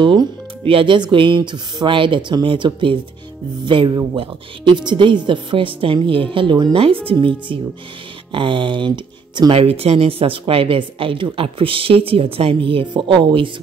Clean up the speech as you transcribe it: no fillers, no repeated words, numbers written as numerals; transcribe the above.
We are just going to fry the tomato paste very well. If today is the first time here, hello, nice to meet you. And to my returning subscribers, I do appreciate your time here for always.